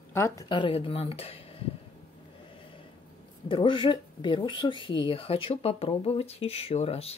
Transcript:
От Redmond. Дрожжи беру сухие. Хочу попробовать еще раз.